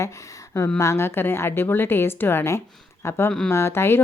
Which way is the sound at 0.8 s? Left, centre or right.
Left.